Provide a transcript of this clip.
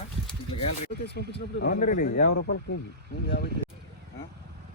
అవును, 50 రూపాయలు కేజీ.